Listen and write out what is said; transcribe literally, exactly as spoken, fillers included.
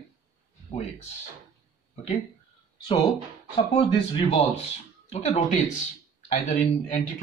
O X. Okay, so suppose this revolves, okay, rotates either in anti.